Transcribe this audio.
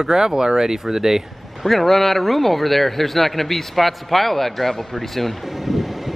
Gravel already for the day. We're gonna run out of room over there. There's not gonna be spots to pile that gravel pretty soon.